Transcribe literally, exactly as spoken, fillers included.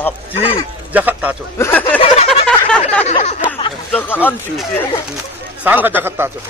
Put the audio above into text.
Chi jakhat ta chu. Jakhat an chi. Sang kha jakhat ta chu.